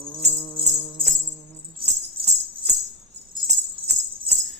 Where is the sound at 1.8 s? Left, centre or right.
Right.